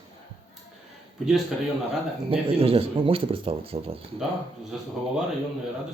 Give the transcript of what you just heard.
Подільська районна рада не фінансує. Ви можете представитися одразу? Да, голова районної ради.